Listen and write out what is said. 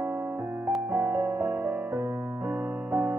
(no speech)